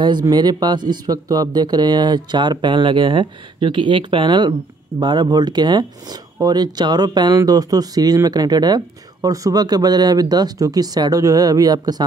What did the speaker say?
Guys मेरे पास इस वक्त तो आप देख रहे हैं 4 पैनल लगे हैं, जो कि एक पैनल 12 वोल्ट के हैं और ये चारों पैनल दोस्तों सीरीज में कनेक्टेड है। और सुबह के बज रहे हैं अभी 10, जो कि शैडो जो है अभी आपके सामने।